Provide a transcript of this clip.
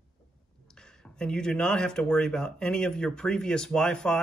And you do not have to worry about any of your previous Wi-Fi.